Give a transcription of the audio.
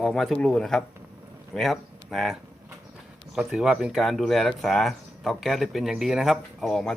ออกมาทุกรูนะครับ เห็นไหมครับนะ ก็ถือว่าเป็นการดูแลรักษาเตาแก๊สได้เป็นอย่างดีนะครับ เอาออกมา